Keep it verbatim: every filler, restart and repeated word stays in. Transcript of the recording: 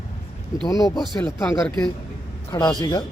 دونوں پاسے لتاں کر کے کھڑا سیگا۔